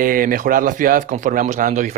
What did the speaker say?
mejorar la ciudad conforme vamos ganando diferentes.